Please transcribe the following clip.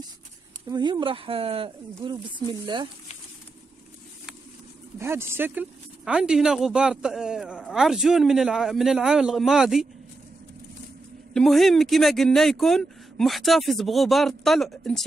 المهم راح نقولوا بسم الله بهذا الشكل. عندي هنا غبار عرجون من العام الماضي. المهم كما قلنا يكون محتفظ بغبار الطلع.